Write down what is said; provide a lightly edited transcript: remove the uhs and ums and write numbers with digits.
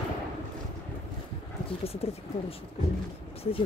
А тут посмотрите, какая решетка. Посмотрите.